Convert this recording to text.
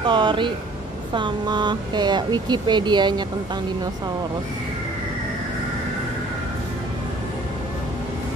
Story sama kayak Wikipedia-nya tentang dinosaurus.